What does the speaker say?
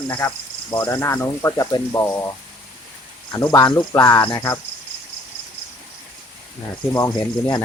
นะครับบ่อด้านหน้านู้นก็จะเป็นบ่อ อนุบาลลูกปลานะครับ ที่มองเห็นอยู่เนี่ย